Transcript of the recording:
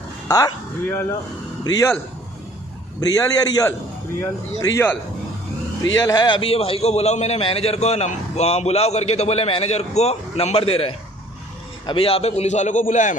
हाँ, रियल, ब्रियल, ब्रियल या real? Real. Priyal, Priyal है। अभी ये भाई को बुलाओ, मैंने मैनेजर को बुलाओ करके तो बोले मैनेजर को नंबर दे रहे हैं। अभी यहाँ पे पुलिस वालों को बुलाया।